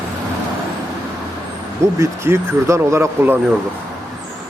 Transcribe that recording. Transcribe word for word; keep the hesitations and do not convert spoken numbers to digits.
Bu bitkiyi kürdan olarak kullanıyorduk.